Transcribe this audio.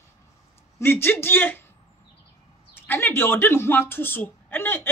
Ne gyidie ɛne deɛ ɔde ne ho ato so ɛne.